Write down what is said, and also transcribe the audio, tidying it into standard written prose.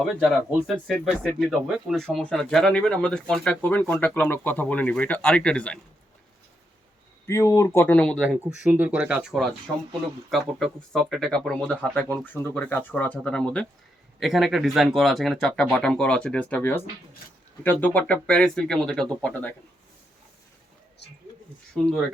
হবে। যারা wholesale set by set নিতে হবে, কোনো সমস্যা না। যারা নেবেন আমাদের কন্ট্যাক্ট করবেন, কন্ট্যাক্ট করলে আমরা কথা বলে নিব। এটা আরেকটা ডিজাইন, পিওর কটনের মধ্যে দেখেন খুব সুন্দর করে কাজ করা আছে। সম্পূর্ণ কাপড়টা খুব সফট একটা কাপড়ের মধ্যে, হাতায় খুব সুন্দর করে কাজ করা আছে। হাতার মধ্যে এখানে একটা ডিজাইন করা আছে, এখানে চারটা বাটাম করা আছে ড্রেসটা ভিউয়ার্স। এটা দোপাট্টা প্যারিস সিল্কের মধ্যে, একটা দোপাট্টা দেখেন সুন্দর।